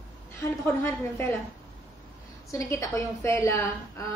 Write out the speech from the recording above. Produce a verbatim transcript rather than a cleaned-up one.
Hanap ako ng hanap ng Fela. So, nakita ko yung Fela.